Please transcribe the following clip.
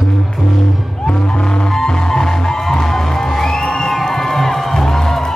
(no speech)